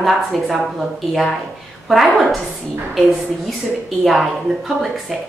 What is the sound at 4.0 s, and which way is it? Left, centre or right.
Speech, centre.